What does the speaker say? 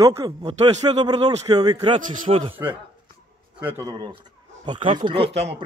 To je sve Dobrodoljske, ovi kraci svuda. Sve. Sve to Dobrodoljska. Pa kako? I skroz tamo.